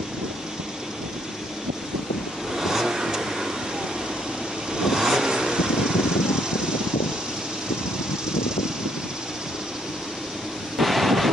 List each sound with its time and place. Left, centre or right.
2.5 s vehicle: centre
4.7 s vehicle: centre
10.8 s a sound: centre